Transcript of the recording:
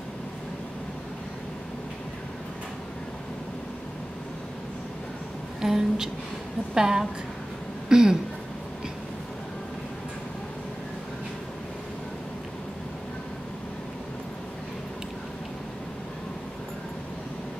And the back.